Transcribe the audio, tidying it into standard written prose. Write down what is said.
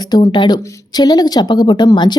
ఉంటాడు. చెల్లెలకు చెప్పకపోవటం మంచి.